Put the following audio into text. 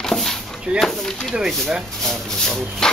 Что, яйца выкидываете, да? А, блин, по-русски.